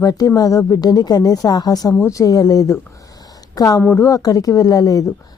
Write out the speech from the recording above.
కాబట్టి మరో బిడ్డని కనే సాహసము చేయలేదు. కాముడు అక్కడికి వెళ్ళలేదు.